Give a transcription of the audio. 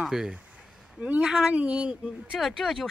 对。你看你这就。